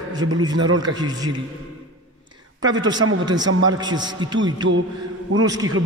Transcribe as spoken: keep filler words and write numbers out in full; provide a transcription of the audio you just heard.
Żeby ludzie na rolkach jeździli. Prawie to samo, bo ten sam Marks jest i tu, i tu. U ruskich.